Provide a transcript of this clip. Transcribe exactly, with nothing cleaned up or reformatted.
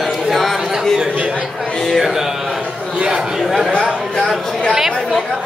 จานเบียร์ เบียร์ ครับจาน เล็บ